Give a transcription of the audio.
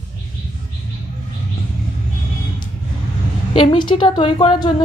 এই মিষ্টিটা তৈরি করার জন্য